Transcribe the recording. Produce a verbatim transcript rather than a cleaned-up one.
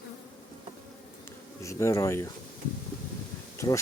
Збираю.